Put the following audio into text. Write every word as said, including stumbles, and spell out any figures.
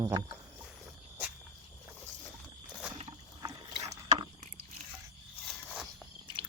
กัน